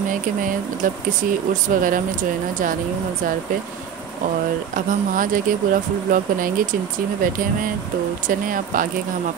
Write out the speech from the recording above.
है कि मैं मतलब किसी उर्स वगैरह में जो है ना जा रही हूँ मज़ार पे, और अब हम वहाँ जाके पूरा फुल ब्लॉग बनाएंगे। चिंची में बैठे हुए हैं, तो चलें आप आगे का हम।